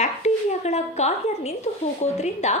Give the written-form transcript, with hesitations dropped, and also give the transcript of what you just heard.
ಬ್ಯಾಕ್ಟೀರಿಯಾಗಳ ಕಾರ್ಯ ನಿಂತು ಹೋಗೋದ್ರಿಂದ.